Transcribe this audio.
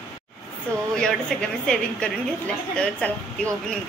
सो एवढं सगळं मी सेविंग करून घेतलं. तर चला, ती ओपनिंग.